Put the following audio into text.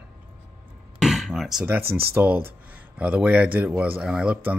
All right, so that's installed. The way I did it was, and I looked on